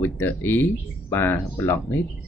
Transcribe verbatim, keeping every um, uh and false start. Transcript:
Vector E បាទ block នេះ។